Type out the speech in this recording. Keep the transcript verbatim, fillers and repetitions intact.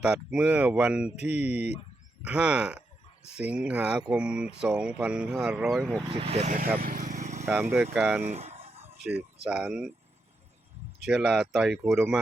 ตัดเมื่อวันที่ ห้า สิงหาคม สองพันห้าร้อยหกสิบเจ็ด นะครับ ตามด้วยการ ฉีดสาร เชื้อราไตรโคเดอร์มา